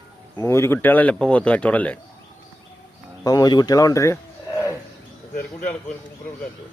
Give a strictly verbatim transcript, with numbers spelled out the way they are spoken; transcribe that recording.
മൂരി കുട്ടികളല്ലേ ഇപ്പോൾ പോത്ത് കച്ചവടമല്ലേ? ഇപ്പൊ മൂരി കുട്ടികളെ കൊണ്ടുവരിക. ചെറുക്കുട്ടി.